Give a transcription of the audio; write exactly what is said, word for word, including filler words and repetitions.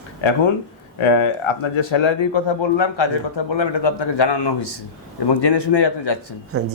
এখন আহ, আপনার যে স্যালারির কথা বললাম, কাজের কথা বললাম, এটা তো আপনাকে জানানো হয়েছে এবং জেনে শুনেই আপনি যাচ্ছেন। হ্যাঁ।